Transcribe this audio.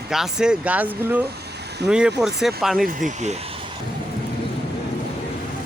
গাছগুলো নুয়ে পড়ছে পানির দিকে।